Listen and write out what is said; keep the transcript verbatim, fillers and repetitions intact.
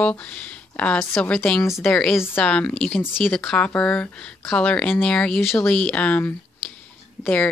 Uh, silver things. There is, um, you can see the copper color in there. Usually um, there